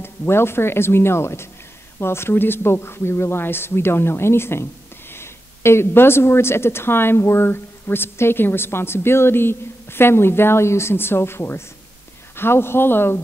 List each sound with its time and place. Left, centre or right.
0.0 s speech: left